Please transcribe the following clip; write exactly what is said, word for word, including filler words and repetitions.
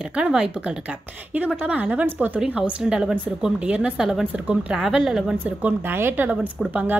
வாய்ப்புகள் இருக்கு. இது மட்டும் இல்லாமல் அலவன்ஸ் பொறுத்தவரைக்கும் house rent allowance இருக்கும், டியர்னஸ் அலவன்ஸ் இருக்கும், ட்ராவல் அலவன்ஸ் இருக்கும், டயட் அலவன்ஸ் கொடுப்பாங்க.